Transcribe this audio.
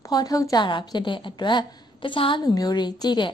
ဖော်ထုတ်ကြတာဖြစ်တဲ့အတွက် တခြားလူမျိုးတွေကြည့်တဲ့